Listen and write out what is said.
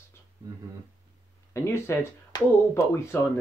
Mm-hmm. And you said, oh, but we saw in the